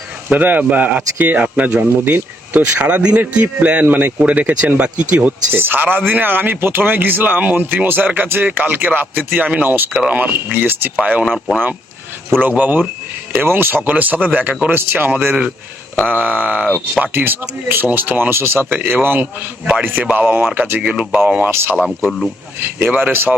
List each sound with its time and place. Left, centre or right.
0.3 s speech: right
5.5 s speech: right
11.3 s a man's voice: centre
12.4 s speech: right
21.5 s speech: right
21.8 s a man's voice: centre
22.8 s speech: right